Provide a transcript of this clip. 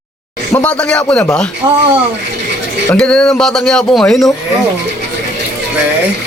Mabatang Quiapo na ba? Oo. Ang ganda na ng Batang Quiapo ngayon, no? Oo.